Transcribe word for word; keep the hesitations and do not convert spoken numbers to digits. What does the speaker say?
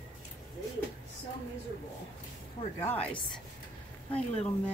They look so miserable. Poor guys. Hi, little man.